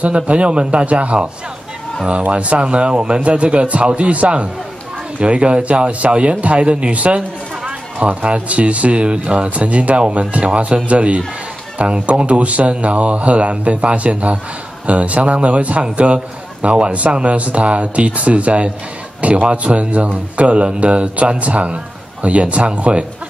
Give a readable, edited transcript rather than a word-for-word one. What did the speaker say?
村的朋友们，大家好。晚上呢，我们在这个草地上有一个叫小盐台的女生，哦，她其实是曾经在我们铁花村这里当工读生，然后赫然被发现她，相当的会唱歌。然后晚上呢，是她第一次在铁花村这种个人的专场演唱会。